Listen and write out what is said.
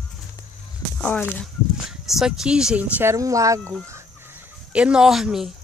Olha, isso aqui, gente, era um lago enorme.